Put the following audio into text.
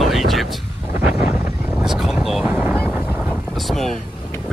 Not Egypt, it's Contla, a small